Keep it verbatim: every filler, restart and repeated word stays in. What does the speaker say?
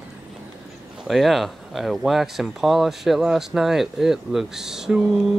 But yeah, I waxed and polished it last night. It looks super.